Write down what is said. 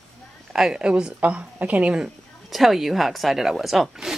I can't even tell you how excited I was. Oh.